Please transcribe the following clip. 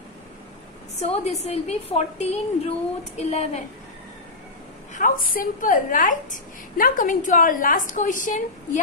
So this will be 14 root 11. How simple, right? Now coming to our last question.